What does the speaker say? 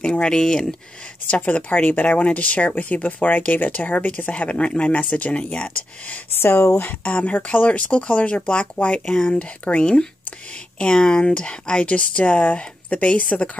Ready and stuff for the party, but I wanted to share it with you before I gave it to her because I haven't written my message in it yet. So her school colors are black, white, and green. And I just, the base of the card.